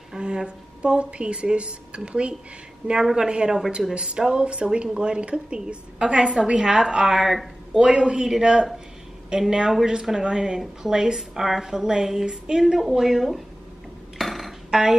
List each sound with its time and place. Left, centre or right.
0.1 s a woman's voice: centre
7.2 s speech: centre
7.8 s a woman's voice: right; by 13.4 s centre
14.1 s music: centre
14.7 s speech: centre